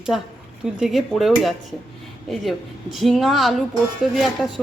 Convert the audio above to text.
যা তুলতে গিয়ে পড়েও যাচ্ছে। এই যে ঝিঙা আলু পোস্ত দিয়ে একটা।